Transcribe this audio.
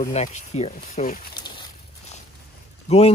Next year. So going